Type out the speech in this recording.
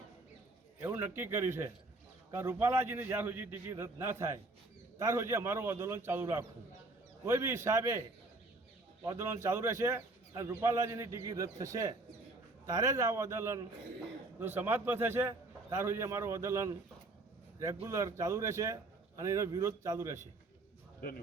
એવું નક્કી કર્યું છે કે રૂપાલાજીની જ્યાં સુધી ટિકિટ રદ ના થાય ત્યાર સુધી અમારું આંદોલન ચાલુ રાખવું. કોઈ બી હિસાબે આંદોલન ચાલુ રહેશે અને રૂપાલાજીની ટિકિટ રદ થશે ત્યારે જ આ આંદોલનનું સમાપ્ત થશે. ત્યાર સુધી અમારું આંદોલન રેગ્યુલર ચાલુ રહેશે અને એનો વિરોધ ચાલુ રહેશે. ધન્યવાદ.